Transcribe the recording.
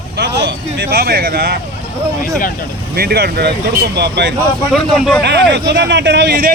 బాబు, మీ బాబాయ్ కదా, మీ ఇంటికాడ ఉంటాడు. తొడుకోంబో అబ్బాయి. సుధన్న అంటే ఇదే.